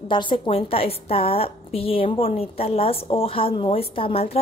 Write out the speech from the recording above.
Darse cuenta, está bien bonita las hojas, no está maltratada.